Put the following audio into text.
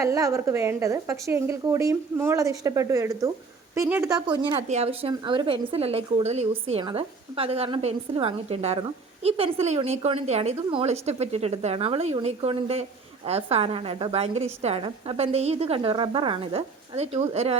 അല്ല അവർക്ക് വേണ്ടത്, പക്ഷേ എങ്കിൽ കൂടിയും മോളത് ഇഷ്ടപ്പെട്ടു എടുത്തു. പിന്നെ എടുത്ത ആ കുഞ്ഞിന് അത്യാവശ്യം അവർ പെൻസിലല്ലേ കൂടുതൽ യൂസ് ചെയ്യണത്, അപ്പോൾ അത് കാരണം പെൻസിൽ വാങ്ങിയിട്ടുണ്ടായിരുന്നു. ഈ പെൻസിൽ യൂണിക്കോണിന്റെയാണ്. ഇതും മോൾ ഇഷ്ടപ്പെട്ടിട്ടെടുത്തതാണ്. അവൾ യൂണിക്കോണിന്റെ ഫാനാണ് കേട്ടോ, ഭയങ്കര ഇഷ്ടമാണ്. അപ്പോൾ എന്താ ഈ ഇത് കണ്ടോ, റബ്ബറാണിത്. അത്.